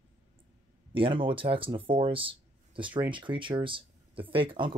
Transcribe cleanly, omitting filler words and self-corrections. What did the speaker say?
The animal attacks in the forest, the strange creatures, the fake Uncle